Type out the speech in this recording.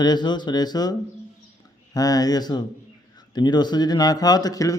সরে এসো, সরে এসো। হ্যাঁ, এদিকে এসো। তুমি যদি ওষুধ যদি না খাও তো খেলবে।